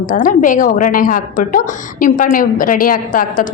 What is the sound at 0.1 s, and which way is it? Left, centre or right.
A woman's voice, left.